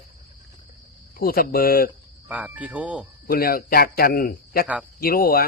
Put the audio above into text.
ภูทับเบิก ปาดที่โท พุ่นแล้วจากจันทร์จัก ครับ กิโลอะ